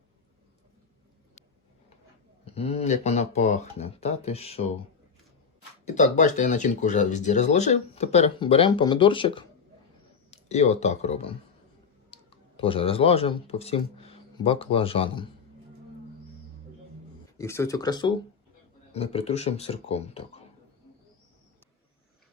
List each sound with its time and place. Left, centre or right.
2.4 s speech: centre
5.8 s speech: left
17.3 s speech: centre